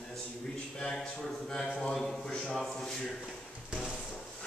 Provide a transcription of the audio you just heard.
As you reach back towards the back wall, you push off with your left foot.